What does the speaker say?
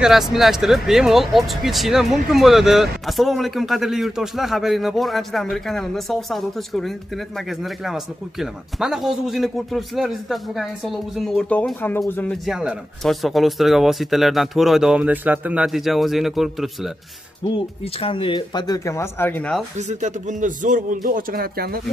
Rasmiylashtirib, bemalol olib chiqib ketishinglar mumkin bo'ladi. Assalomu alaykum, qadrli yurtdoshlar, xabaringlar bor, anchadan beri kanalimda sofsavdo.ru internet magazini reklamasini qo'yib kelaman. Mana hozir o'zinglar ko'rib turibsizlar, rezultat bo'lgan insonlar o'zimni o'rtog'im hamda o'zimni jiyanlarim. Soch soqol o'stirgan vositalardan 4 oy davomida ishlatdim, natijani o'zinglar ko'rib turibsizlar. Bu hech qanday poddelka emas, original. Rezultati bunda zo'r bo'ldi, ochig'ini aytganda.